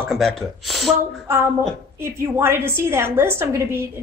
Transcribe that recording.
I'll come back to it. Well, if you wanted to see that list, I'm going to be